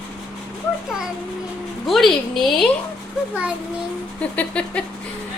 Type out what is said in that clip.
Good evening. Good morning.